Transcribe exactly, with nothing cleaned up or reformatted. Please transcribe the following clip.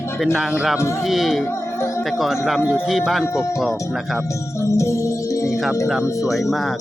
เป็นนางรำที่ แต่ก่อนรำอยู่ที่บ้านกกอกนะครับ นี่ครับรำสวยมาก